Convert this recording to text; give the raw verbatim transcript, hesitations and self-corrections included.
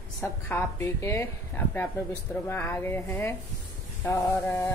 सब खा पी के अपने अपने बिस्तरों में आ गए हैं। और।